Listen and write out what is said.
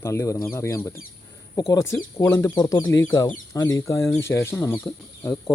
തള്ളി വരുന്നത് അറിയാൻ പറ്റും. അപ്പോൾ കുറച്ച് കൂളൻറ്റ് പുറത്തോട്ട് ലീക്കാവും. ആ ലീക്കായതിനു ശേഷം നമുക്ക് അത്.